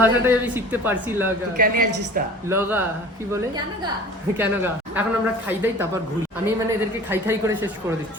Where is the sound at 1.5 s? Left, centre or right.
Right.